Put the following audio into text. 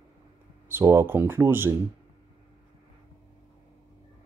So our conclusion.